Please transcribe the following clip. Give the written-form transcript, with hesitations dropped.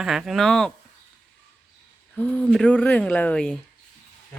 หาข้างนอก โอ้ไม่รู้เรื่องเลย